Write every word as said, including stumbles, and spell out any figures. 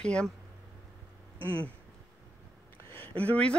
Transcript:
P M Mm. And the reason